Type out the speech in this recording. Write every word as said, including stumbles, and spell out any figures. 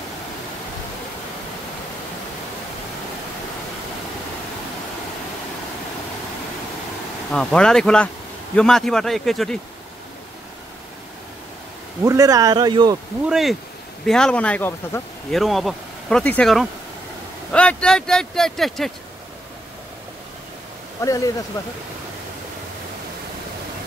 भडारे खोला यो माथिबाट एकैचोटि उर्लेर आएर यो पुरै बेहाल बनाएको अवस्था छ। हेरौँ अब, प्रतीक्षा गरौँ। अलि अलि यता सुभाष।